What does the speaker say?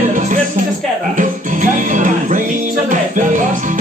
Esquerra, mitja esquerra, mitja davant, mitja dreta, dos.